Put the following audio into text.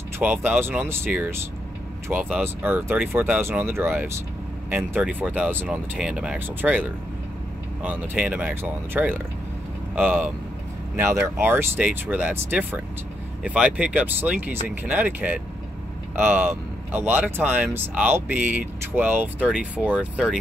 12,000 on the steers, 12,000 or 34,000 on the drives, and 34,000 on the tandem axle trailer, on the tandem axle on the trailer. Now there are states where that's different. If I pick up Slinkies in Connecticut, a lot of times I'll be 12, 34,